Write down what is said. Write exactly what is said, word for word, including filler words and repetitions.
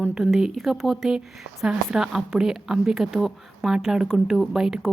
ఉంటుంది. ఇకపోతే సహస్ర అప్పుడే అంబికతో మాట్లాడుకుంటూ బయటకు.